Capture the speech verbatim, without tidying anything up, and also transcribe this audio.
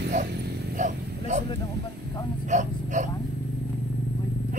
Wala sulod ang uban. Ikaw na siguro sa kuan.